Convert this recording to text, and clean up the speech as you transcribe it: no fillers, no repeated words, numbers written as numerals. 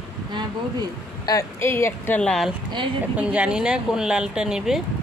হ্যাঁ বৌদি। আর এই একটা লাল, এখন জানি না কোন লালটা নেবে।